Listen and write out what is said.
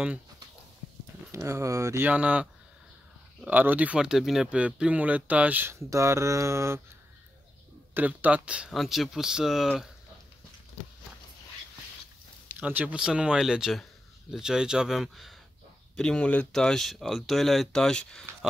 Riana a rodit foarte bine pe primul etaj, dar treptat a început să nu mai lege. Deci aici avem primul etaj, al doilea etaj.